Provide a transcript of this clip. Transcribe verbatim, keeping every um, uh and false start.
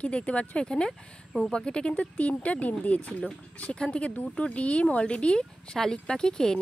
দেখতে পাচ্ছ এখানে ঘুঘু পাখিটা কিন্তু তিনটা ডিম দিয়েছিল, সেখান থেকে দুটো ডিম অলরেডি শালিক পাখি খেয়ে।